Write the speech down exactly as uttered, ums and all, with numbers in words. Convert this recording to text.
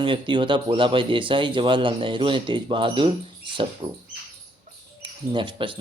વ્યક્તિઓ હતા ભોલાભાઈ દેસાઈ, જવાહરલાલ નહેરુ અને તેજ બહાદુર સપ્રુ. નેક્સ્ટ પ્રશ્ન.